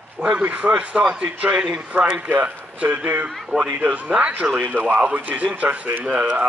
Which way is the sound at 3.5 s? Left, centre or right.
Right.